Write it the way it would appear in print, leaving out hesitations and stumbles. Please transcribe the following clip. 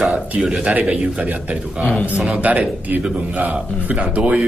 かっていうよりは誰が言うかであったりとか、その誰っていう部分が普段どうい